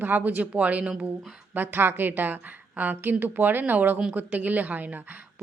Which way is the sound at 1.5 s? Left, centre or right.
Right.